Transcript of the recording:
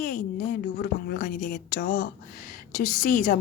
있는 루브르 박물관이 되겠죠. To see, 자,